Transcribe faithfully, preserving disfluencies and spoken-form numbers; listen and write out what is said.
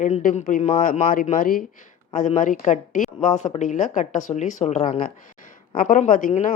ரெண்டும் இப்படி மா மாறி மாறி அது மாதிரி கட்டி வாசப்படியில் கட்ட சொல்லி சொல்கிறாங்க. அப்புறம் பார்த்திங்கன்னா.